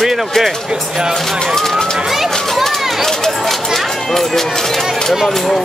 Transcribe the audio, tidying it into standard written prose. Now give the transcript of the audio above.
Green, okay.